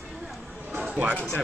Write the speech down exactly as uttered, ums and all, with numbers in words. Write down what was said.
我还我现在。